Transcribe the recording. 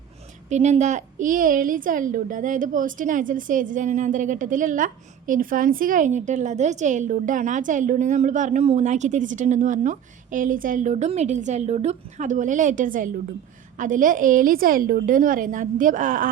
പിന്നെന്താ ഈ early childhood, അതായത് post natal stage, ജനനാന്തരഘട്ടത്തിലുള്ള infancy കഴിഞ്ഞിട്ടുള്ളത് ചൈൽഡ്ഹുഡാണ്. ആ ചൈൽഡ്ഹുഡിനെ നമ്മൾ പറഞ്ഞു മൂന്നാക്കി തിരിച്ചിട്ടുണ്ടെന്ന് പറഞ്ഞു. ഏർലി ചൈൽഡ്ഹുഡും മിഡിൽ ചൈൽഡ്ഹുഡും അതുപോലെ ലേറ്റർ ചൈൽഡ്ഹുഡും. അതിൽ ഏർലി ചൈൽഡ്ഹുഡ് എന്ന് പറയുന്നത്.